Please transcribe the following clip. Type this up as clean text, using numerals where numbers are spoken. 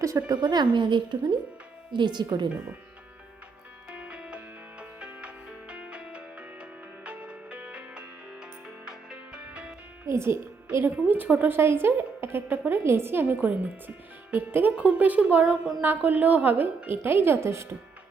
ছোট্ট করে আমি আগে একটুখানি লেচি করে নেব। এই যে এরকমই ছোট সাইজের এক একটা করে লেচি আমি করে নিচ্ছি। এর থেকে খুব বেশি বড় না করলেও হবে, এটাই যথেষ্ট।